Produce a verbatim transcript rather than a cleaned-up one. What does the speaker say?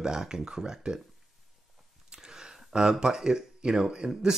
Back and correct it. Uh, but, it, you know, and this